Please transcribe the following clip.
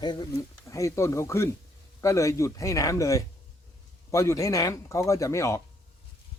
ให้ต้นเขาขึ้น ก็เลยหยุดให้น้ำเลย พอหยุดให้น้ำเขาก็จะไม่ออก